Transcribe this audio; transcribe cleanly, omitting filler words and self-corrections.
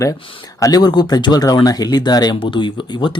ಅಲ್ಲಿವರೆಗೂ ಪ್ರಜ್ವಲ್ ರೇವಣ್ಣ ಎಲ್ಲಿದ್ದಾರೆ ಎಂಬುದು ಇವತ್ತಿಗೂ.